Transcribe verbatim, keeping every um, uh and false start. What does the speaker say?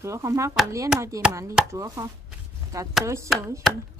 Rửa không hát còn liến nó chỉ mà đi rửa không cả tới sớm.